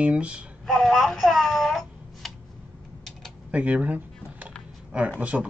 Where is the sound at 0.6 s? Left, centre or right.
Centre.